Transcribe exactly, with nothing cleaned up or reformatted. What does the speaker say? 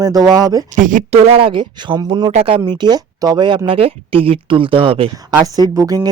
দেওয়া হবে। টিকিট তোলার আগে সম্পূর্ণ টাকা মিটিয়ে তবেই আপনাকে টিকিট তুলতে হবে। আর সিট বুকিং।